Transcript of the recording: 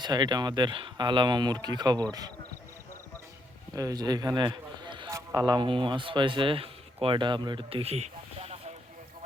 Side আমাদের আলামামুর কি খবর? এই যে এখানে আলামু মাছ পাইছে কয়টা, আমরা একটু দেখি।